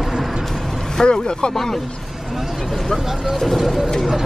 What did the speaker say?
Hurry up, we got a car behind us.